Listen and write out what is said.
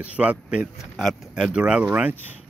Swap meet at El Dorado Ranch.